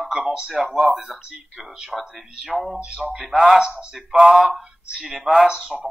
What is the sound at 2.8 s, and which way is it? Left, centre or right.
Speech, centre.